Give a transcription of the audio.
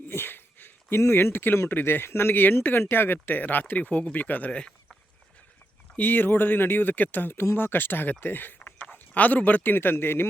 ಇನ್ನೂ 8 ಕಿಲೋಮೀಟ್ರ್ ಇದೆ. ನನಗೆ 8 ಗಂಟೆ ಆಗುತ್ತೆ ರಾತ್ರಿ ಹೋಗಬೇಕಾದ್ರೆ. ಈ ರೋಡಲ್ಲಿ ನಡೆಯುವುದಕ್ಕೆ ತುಂಬ ಕಷ್ಟ ಆಗುತ್ತೆ. ಆದರೂ ಬರ್ತೀನಿ ತಂದೆ. ನಿಮ್ಮ.